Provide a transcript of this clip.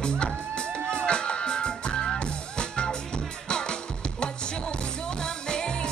What you do to me.